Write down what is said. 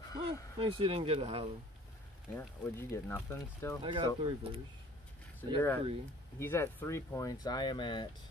Well, at least you didn't get a hollow. Yeah, would you get nothing still? I got 3 first. So you're at 3. He's at 3 points. I am at.